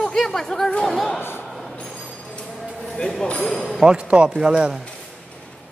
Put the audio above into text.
O quê, pai? Sou cachorro, não. Olha que top, galera.